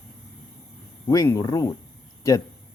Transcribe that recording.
วิ่งรูด 7